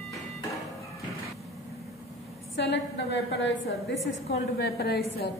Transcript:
Select the vaporizer. This is called vaporizer.